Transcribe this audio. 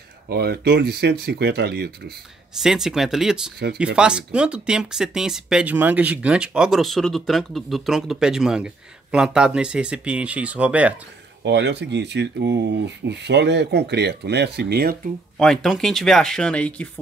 Olha, em torno de 150 litros. 150 litros? E faz 150 litros. quanto tempo que você tem esse pé de manga gigante? Ó a grossura do tronco do pé de manga plantado nesse recipiente, isso, Roberto? Olha, é o seguinte, o solo é concreto, né? Cimento. Ó, então quem estiver achando aí que